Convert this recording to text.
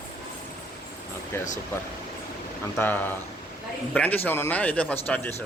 Okay, super. అంత branches ఏమైనా ఉన్నాయా? ఇదే ఫస్ట్ స్టార్ట్ చేశారు?